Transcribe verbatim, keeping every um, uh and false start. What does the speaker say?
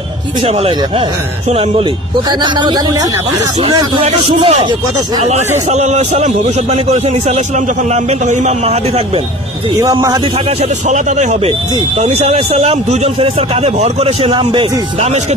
পিছিয়ে ভালো। হ্যাঁ শোনো, আমি বলি কোথায় নাম নামও জানি না। শুনেন, তুমি আগে শুনো। আল্লাহ রাসূল সাল্লাল্লাহু আলাইহি সাল্লাম ভবিষ্যৎবাণী করেছেন, ঈসা আলাইহিস সালাম যখন নামবেন তখন ইমাম মাহাদি থাকবেন। ইমাম মাহাদি থাকার সাথে সালাত আদায় হবে। তখন ঈসা আলাইহিস সালাম দুইজন ফেরেশতার কাঁধে ভর করে সে নামবে দামেস্কে।